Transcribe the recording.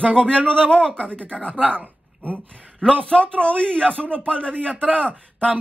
El gobierno de Boca, de que agarran. Los otros días, hace unos par de días atrás, también.